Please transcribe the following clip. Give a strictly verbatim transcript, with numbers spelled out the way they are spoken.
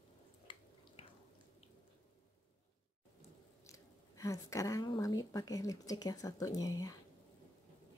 Nah, sekarang Mami pakai lipstick yang satunya ya.